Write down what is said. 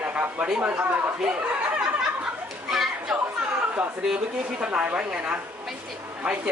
นะครับ วันนี้มาทำอะไรกับพี่ เจาะ เจาะสะดือเมื่อกี้พี่ทำนายไว้ไงนะ ไม่เจ็บ ไม่เจ็บ.